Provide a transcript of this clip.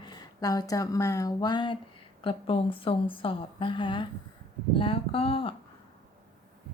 เราจะมาวาดกระโปรงทรงสอบนะคะ แล้วก็